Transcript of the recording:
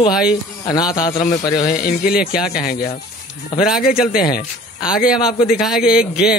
भाई अनाथ आश्रम में पड़े हुए हैं, इनके लिए क्या कहेंगे आप? फिर आगे चलते हैं, आगे हम आपको दिखाएंगे एक गेम।